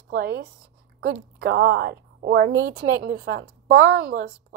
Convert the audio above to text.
Place. Good God. Or need to make new friends. Burn this place.